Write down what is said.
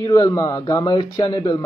პირველმა გამაერთიანებელმა.